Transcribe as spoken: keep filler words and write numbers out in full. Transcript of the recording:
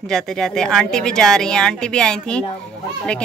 जाते जाते। आंटी भी जा रही हैं, आंटी भी आई थी लेकिन।